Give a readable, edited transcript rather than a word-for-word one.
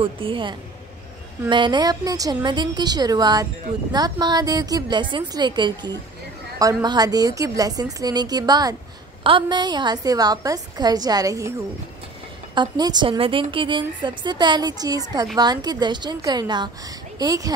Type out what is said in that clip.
होती है। मैंने अपने जन्मदिन की शुरुआत भूतनाथ महादेव की ब्लेसिंग्स लेकर की और महादेव की ब्लेसिंग्स लेने के बाद अब मैं यहाँ से वापस घर जा रही हूँ। अपने जन्मदिन के दिन सबसे पहली चीज़ भगवान के दर्शन करना एक।